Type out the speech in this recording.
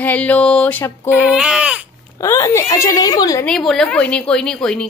Hello सबको। अच्छा नहीं बोलना, नहीं बोलना, कोई नहीं कोई नहीं कोई नहीं।